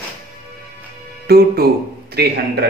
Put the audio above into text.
2 to 300.